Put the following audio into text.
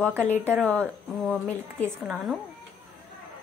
1 litre milk తీసుకున్నాను.